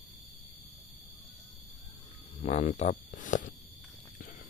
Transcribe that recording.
Mantap.